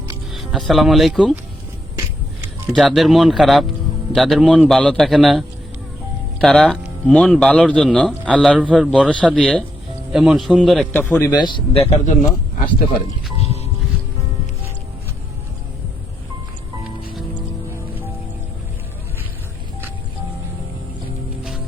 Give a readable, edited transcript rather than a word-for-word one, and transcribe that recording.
আসসালামু আলাইকুম। যাদের মন খারাপ, যাদের মন ভালো থাকে না, তারা মন ভালোর জন্য আল্লাহর উপর ভরসা দিয়ে এমন সুন্দর একটা পরিবেশ দেখার জন্য আসতে পারেন।